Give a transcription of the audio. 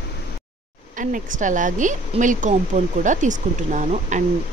And next అలాగే milk compound కూడా తీసుకుంటున్నాను. అండ్.